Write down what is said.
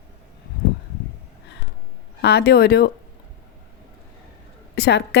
ആദ്യം ഒരു ശർക്കര.